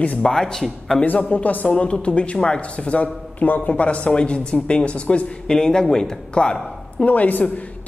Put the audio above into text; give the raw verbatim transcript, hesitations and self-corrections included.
Bate a mesma pontuação no AnTuTu Benchmark. Se você fazer uma, uma comparação aí de desempenho, essas coisas, ele ainda aguenta. Claro, não é isso.